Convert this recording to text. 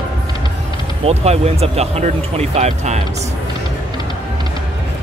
Multiply wins up to 125 times.